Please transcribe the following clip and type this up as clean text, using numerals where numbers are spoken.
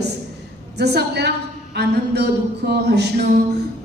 जसं आपल्याला आनंद, दुःख, हसणं.